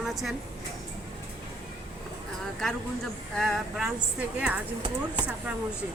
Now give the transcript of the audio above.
আছেন? কারুকুঞ্জ ব্রাঞ্চ থেকে আজিমপুর ছাপড়া মসজিদ।